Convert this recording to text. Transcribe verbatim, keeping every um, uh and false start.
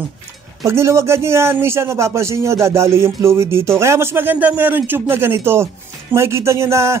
Pag niluwagan nyo yan, minsan mapapansin nyo, dadalo yung fluid dito. Kaya mas maganda meron tube na ganito. Makikita nyo na.